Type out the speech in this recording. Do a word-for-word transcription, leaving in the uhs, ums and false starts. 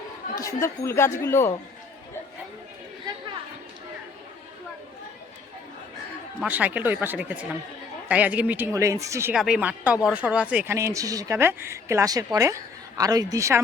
কি সুন্দর ফুল গাছগুলো। আমার সাইকেলটা ওই পাশে রেখেছিলাম, তাই আজকে মিটিং হলো। এনসিসি শেখাবে, এই মাঠটাও বড় সড়ো আছে, এখানে এনসিসি শেখাবে ক্লাসের পরে। আর ওই দিশার।